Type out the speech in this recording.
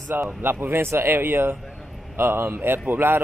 La Provenza area, El Poblado.